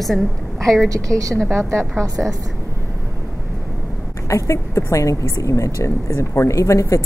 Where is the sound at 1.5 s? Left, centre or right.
Right.